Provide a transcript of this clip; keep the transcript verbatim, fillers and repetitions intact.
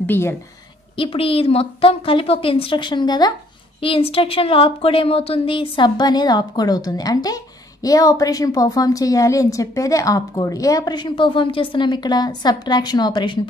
BL. ఇప్పుడు ఇది మొత్తం కలిపి ఒక ఇన్స్ట్రక్షన్ కదా. ఈ ఇన్స్ట్రక్షన్లో ఆప్ కోడ్ ఏమవుతుంది? సబ్ అనేది ఆప్ కోడ్ అవుతుంది. అంటే ఏ ఆపరేషన్ పర్ఫామ్ చేయాలి అని చెప్పేదే ఆప్ కోడ్. ఏ ఆపరేషన్ పర్ఫామ్ చేస్తున్నాం ఇక్కడ? Subtraction operation.